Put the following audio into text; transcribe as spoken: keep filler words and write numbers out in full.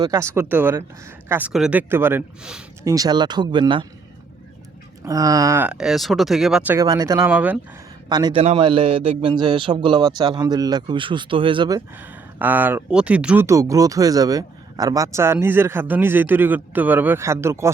কাজ করতে পারেন, কাজ করে দেখতে পারেন, ইনশাল্লাহ ঠকবেন না। ছোট থেকে বাচ্চাকে পানিতে নামাবেন, পানিতে নামাইলে দেখবেন যে সবগুলো বাচ্চা আলহামদুলিল্লাহ খুবই সুস্থ হয়ে যাবে আর অতি দ্রুত গ্রোথ হয়ে যাবে। আর বাচ্চা নিজের খাদ্য নিজেই তৈরি করতে পারবে, খাদ্যর কষ্ট।